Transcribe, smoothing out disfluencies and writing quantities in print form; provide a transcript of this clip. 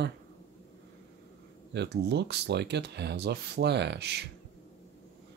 It looks like it has a flash.